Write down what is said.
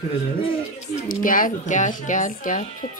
Gel gel gel gel. Tut.